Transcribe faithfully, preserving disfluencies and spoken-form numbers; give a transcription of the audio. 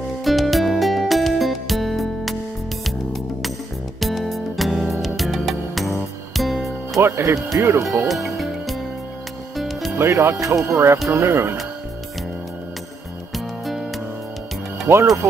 What a beautiful late October afternoon. Wonderful.